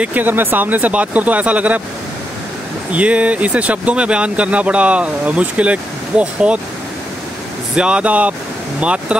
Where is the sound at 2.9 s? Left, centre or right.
Centre.